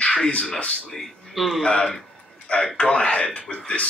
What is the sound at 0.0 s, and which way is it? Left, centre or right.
Speech, left.